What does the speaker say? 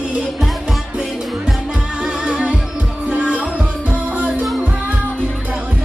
บแล้วจักเป็นตะนายสาวโลโซซุ่มเฮาเรา